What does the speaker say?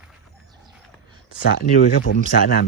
สระนี่เลยครับผมสระน้ำ